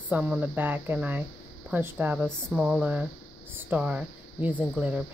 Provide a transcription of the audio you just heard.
Some on the back, and I punched out a smaller star using glitter.